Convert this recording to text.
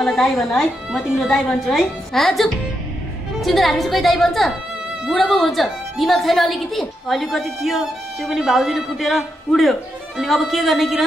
मलाई दाइ भन है, म तिम्रो दाइ बन्छु है। चुप, सिन्दुर हालेपछि कोही दाइ बन्छ? बुढो पो हुन्छ, दिमाग छैन अलिकति? अलिकति थियो, त्यो पनि भाउजूले कुटेर उड्यो। अनि अब के गर्ने किरण?